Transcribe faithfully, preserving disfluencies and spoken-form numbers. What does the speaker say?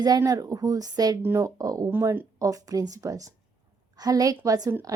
Designer Who Said No, a Woman of Principles. हा लेख वाचून.